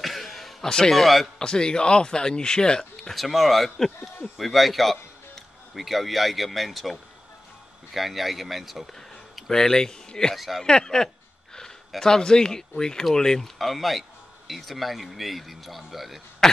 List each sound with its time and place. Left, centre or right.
0.0 s a sound: centre
0.7 s speech: centre
1.4 s speech: centre
3.0 s speech: centre
9.5 s speech: centre
10.3 s speech: centre
10.6 s speech: centre
13.6 s speech: centre
16.4 s cough: centre